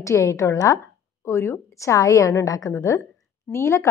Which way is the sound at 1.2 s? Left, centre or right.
Left.